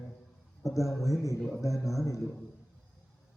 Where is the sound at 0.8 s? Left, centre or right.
Left.